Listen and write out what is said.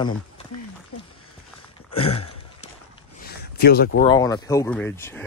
Feels like we're all on a pilgrimage.